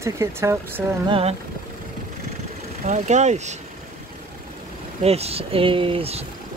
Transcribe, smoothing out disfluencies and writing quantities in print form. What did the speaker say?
Ticket helps there now. Alright guys, this is